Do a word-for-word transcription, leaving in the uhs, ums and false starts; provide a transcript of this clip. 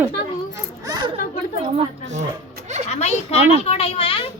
అమ్మ, ఈ కాడలు కూడా ఇవా?